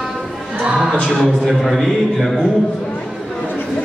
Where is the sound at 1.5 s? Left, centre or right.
Centre.